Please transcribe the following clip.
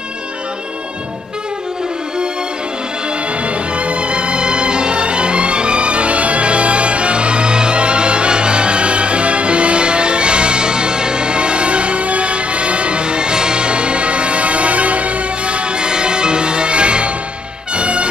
(no speech)